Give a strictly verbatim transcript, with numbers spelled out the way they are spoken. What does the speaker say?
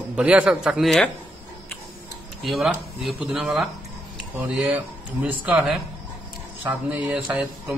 बढ़िया सा चटनी है ये वाला, ये पुदीना वाला, और ये मिर्च का है, साथ में ये शायद।